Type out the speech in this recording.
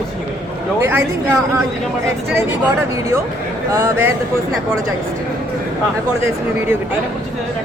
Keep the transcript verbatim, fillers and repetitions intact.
I think uh, uh, yesterday we got a video uh, where the person apologized. Apologizing video കിട്ടി. അതിനെക്കുറിച്ച്.